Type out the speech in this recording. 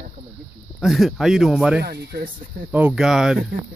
How you doing, buddy? On you, Chris. Oh God.